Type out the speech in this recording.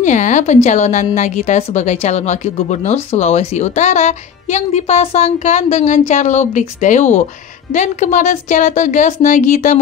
Pencalonan Nagita sebagai calon wakil gubernur Sulawesi Utara yang dipasangkan dengan Charlo Briggs Dewu. Dan kemarin secara tegas Nagita